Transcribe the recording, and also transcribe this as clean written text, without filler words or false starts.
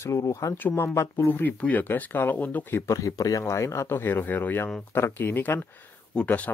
Keseluruhan cuma 40.000 ya guys. Kalau untuk hyper-hyper yang lain atau hero-hero yang terkini kan udah.